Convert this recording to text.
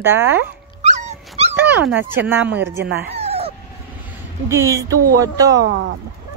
Да? Да, у нас Черномырдина. Да что там?